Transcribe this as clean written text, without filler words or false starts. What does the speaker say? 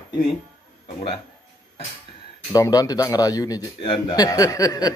Ini Pak Murah. Mudah-mudahan tidak ngerayu nih, Ji. Ya enggak.